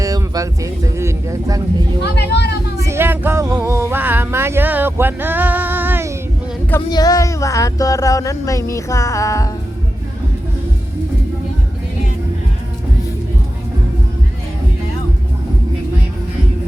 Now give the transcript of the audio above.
มฟังเสียงสะอื้นก็สั่งจะอยู่ เอาไปโลดเอามาไว้ เสียงเขาโห่ว่ามาเยอะควันเอ้ย เหมือนคำเย้ยว่าตัวเรานั้นไม่มีค่า นั่นแหละแล้ว